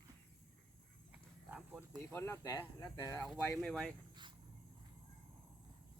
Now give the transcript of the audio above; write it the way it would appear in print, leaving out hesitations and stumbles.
สามคนสี่คนแล้วแต่เอาไวไม่ไว